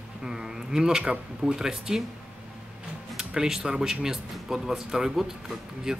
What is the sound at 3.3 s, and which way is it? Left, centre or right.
Speech, centre.